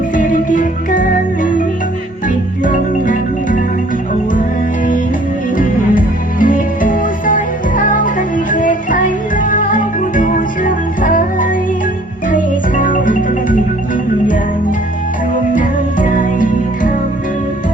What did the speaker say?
สิริกิติ์กัน ปิดล้ำน้ำงานเอาไว้ มีผู้สอยดาวกันเขตไทยลาวผู้ดูเชื่อมไทย ให้ชาวอุตรดิตถ์ยิ่งใหญ่ รวมน้ำใจทำ